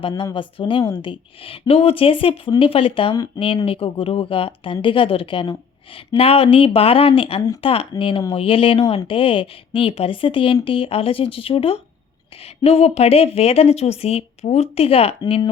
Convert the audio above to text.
బంధం వస్తూనే ఉంది. నువ్వు చేసే పుణ్య ఫలితం నేను నీకు గురువుగా, తండ్రిగా దొరికాను. నీ భారాన్ని అంతా నేను మొయ్యలేను అంటే నీ పరిస్థితి ఏంటి ఆలోచించి చూడు. నువ్వు పడే వేదన చూసి పూర్తిగా నిన్ను.